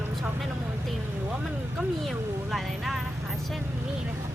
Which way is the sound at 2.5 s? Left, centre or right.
Centre.